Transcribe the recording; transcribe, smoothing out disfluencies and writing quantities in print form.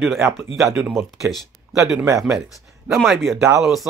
You got to do the multiplication. You got to do the mathematics. That might be $1 or something.